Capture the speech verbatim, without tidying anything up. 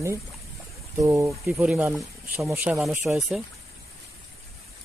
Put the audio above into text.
তো কি পরিমাণ সমস্যায় মানুষ রয়েছে।